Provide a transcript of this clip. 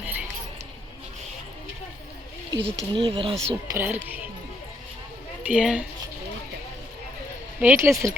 இது துணி வரும், சூப்பராக இருக்குது. வெயிட்லெஸ் இருக்குது.